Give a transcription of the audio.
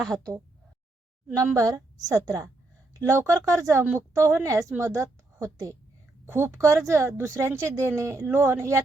राहतो. नंबर 17. लवकर कर्ज मुक्त होण्यास मदत होते. खूप कर्ज दुसऱ्यांचे देणे, लोन या.